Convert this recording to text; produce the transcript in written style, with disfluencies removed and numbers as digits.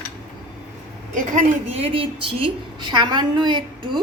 এখানে দিয়ে দিচ্ছি সামান্য একটু।